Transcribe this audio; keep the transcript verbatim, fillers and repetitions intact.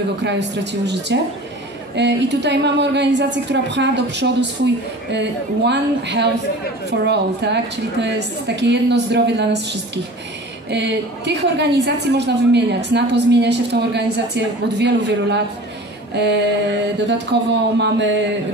Kraju straciło życie. I tutaj mamy organizację, która pcha do przodu swój One Health for All, tak? Czyli to jest takie jedno zdrowie dla nas wszystkich. Tych organizacji można wymieniać. NATO zmienia się w tą organizację od wielu, wielu lat. Dodatkowo mamy